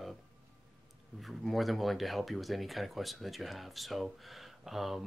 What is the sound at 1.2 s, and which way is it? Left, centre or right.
Speech, centre.